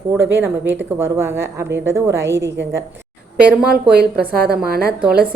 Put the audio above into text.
கூடவே நம்ம வீட்டுக்கு வருவாங்க அப்படின்றது ஒரு ஐதீகங்க. பெருமாள் கோயில் பிரசாதமான துளசி.